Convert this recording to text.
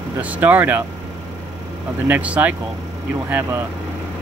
The startup of the next cycle, you don't have a